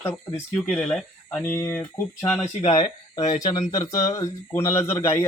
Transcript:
Rescue केलेला आहे आणि खूप छान अशी गाय आहे. याच्यानंतरचं कोणाला जर गायी.